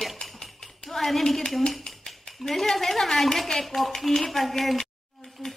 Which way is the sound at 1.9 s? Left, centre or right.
Left.